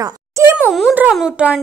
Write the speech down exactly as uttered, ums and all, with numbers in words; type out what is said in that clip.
கிமு மூன்றாம் நூற்றாண்டு.